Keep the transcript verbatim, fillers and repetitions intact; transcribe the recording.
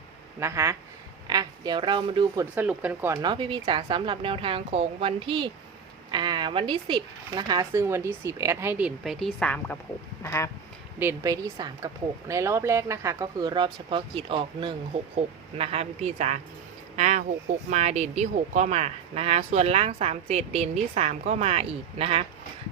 นะคะ อ่ะเดี๋ยวเรามาดูผลสรุปกันก่อนเนาะพี่ๆจ๋าสำหรับแนวทางของวันที่ อ่าวันที่ สิบ นะคะ ซึ่งวันที่ สิบ แอดให้เด่นไปที่ สาม กับ หก นะคะ เด่นไปที่ สาม กับ หก ในรอบแรกนะคะ ก็คือรอบเฉพาะกิจออก หนึ่ง หก หก นะคะพี่ๆจ๋า อ่าหก หก มาเด่นที่ หก ก็มานะคะ ส่วนล่าง สาม เจ็ด เด่นที่ สาม ก็มาอีกนะคะ